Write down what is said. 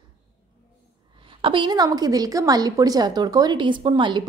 അപ്പോൾ ഇനി നമുക്കിതിലേക്ക് മല്ലിപ്പൊടി ചേർത്ത് കൊടുക്കാം. 1 ടീസ്പൂൺ മല്ലിപ്പൊടി.